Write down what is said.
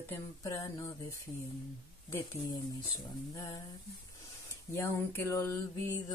Temprano detiene su andar, y aunque el olvido.